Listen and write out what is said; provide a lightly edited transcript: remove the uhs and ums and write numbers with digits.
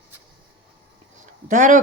ધારો.